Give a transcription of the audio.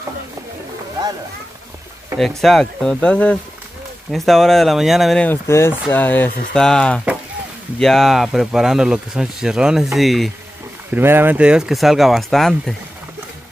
Exacto, entonces en esta hora de la mañana, miren ustedes, se está ya preparando lo que son chicharrones y primeramente Dios que salga bastante.